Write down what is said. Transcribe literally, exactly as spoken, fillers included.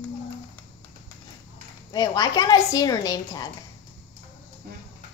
Wait, why can't I see her name tag?